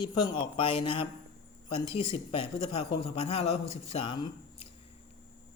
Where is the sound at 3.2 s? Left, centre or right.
Left.